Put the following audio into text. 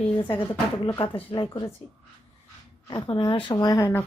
হয়ে গেছে। আগে তো কতগুলো কাঁথা সেলাই করেছি, এখন আর সময় হয় না।